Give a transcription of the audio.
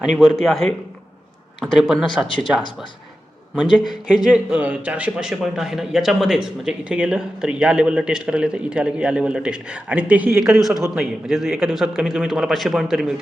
आणि वरती आहे 53,700च्या आसपास. म्हणजे हे जे 400-500 पॉईंट आहे ना, याच्यामध्येच, म्हणजे इथे गेलं तर या लेवलला टेस्ट करायला येतं, इथे आलं की या लेवलला टेस्ट, आणि तेही एका दिवसात होत नाही आहे. म्हणजे एका दिवसात कमीत कमी तुम्हाला 500 पॉईंट तरी मिळतील.